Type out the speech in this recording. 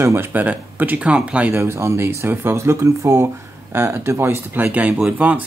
So much better, but you can't play those on these. So if I was looking for a device to play Game Boy Advance